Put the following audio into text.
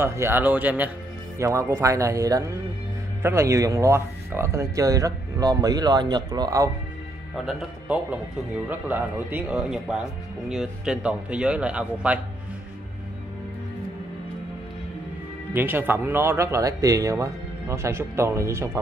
Thì alo cho em nha. Dòng Accuphase này thì đánh rất là nhiều dòng loa, các bạn có thể chơi rất loa Mỹ, loa Nhật, loa Âu. Nó đánh rất là tốt, là một thương hiệu rất là nổi tiếng ở Nhật Bản cũng như trên toàn thế giới là Accuphase. Những sản phẩm nó rất là đắt tiền nha các bác, nó sản xuất toàn là những sản phẩm.